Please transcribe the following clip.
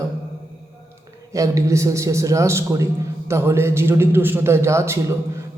1 degree Celsius হ্রাস করি, তাহলে 0 ডিগ্রি উষ্ণতায় যা ছিল।